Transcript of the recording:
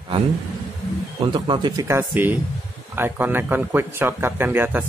Untuk notifikasi, icon-icon quick shortcut yang di atas.